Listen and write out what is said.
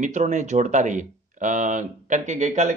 મિત્રોને જોડતા રહીએ, કારણ કે ગઈકાલે.